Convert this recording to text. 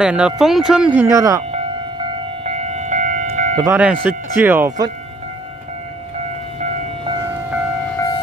点的丰春平交道，18点19分。